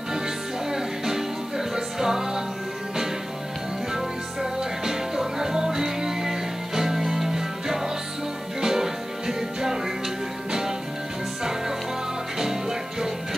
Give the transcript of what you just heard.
Už se u tebe sklání, neboj se, to nebolí. Do osudu ti dali sarkofág ledový.